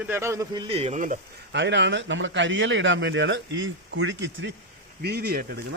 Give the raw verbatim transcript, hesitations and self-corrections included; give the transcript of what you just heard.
ഇതിന്റെ ഇടം ഒന്ന് ഫില്ല് ചെയ്യണം കണ്ടോ. അതിനാണ് നമ്മൾ കരിയില ഇടാൻ വേണ്ടിയാണ് ഈ കുഴിക്ക് ഇച്ചിരി വീതിയായിട്ട് എടുക്കുന്നത്.